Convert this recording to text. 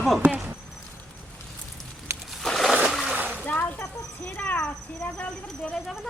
জালটা তো ছেঁড়া ছেঁড়া জাল দিয়ে বেরোয় যাবে না।